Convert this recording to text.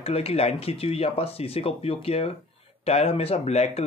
Colour की line खींची हुई है, यहाँ पर शीशे का उपयोग किया है। टायर हमेशा ब्लैक कलर।